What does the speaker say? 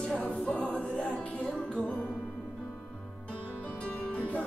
How far that I can go.